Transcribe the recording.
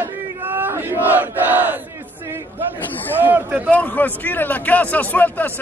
Liga Inmortal. Sí, dale un corte, Don Skill en la casa, suelta ese.